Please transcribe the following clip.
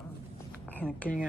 Kini.